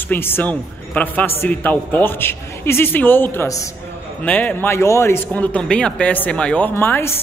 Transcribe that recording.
Suspensão para facilitar o corte. Existem outras, né, maiores, quando também a peça é maior, mas